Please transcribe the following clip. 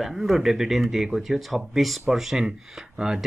राम्रो डिभिडेन्ड दिएको थियो, 26%।